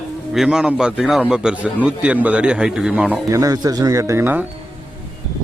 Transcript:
விமானம் பார்த்தீங்கன்னா ரொம்ப பெருசு, 180 அடி ஹைட்டு விமானம். என்ன விசேஷம்னு கேட்டிங்கன்னா,